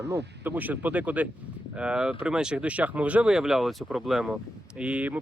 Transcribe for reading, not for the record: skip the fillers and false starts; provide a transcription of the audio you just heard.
Ну, тому що подекуди при менших дощах ми вже виявляли цю проблему, і ми